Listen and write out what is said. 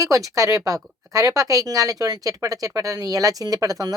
కొంచెం కరివేపాకు వేయగానే చూడండి చిటపట చిటపట ఎలా చింది పడుతుందో.